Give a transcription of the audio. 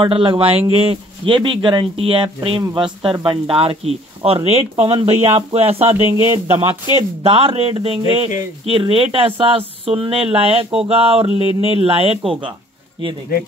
Order लगवाएंगे, ये भी गारंटी है प्रेम वस्त्र भंडार की। और रेट पवन भैया आपको ऐसा देंगे, धमाकेदार रेट देंगे कि रेट ऐसा सुनने लायक होगा और लेने लायक होगा। ये देखिए।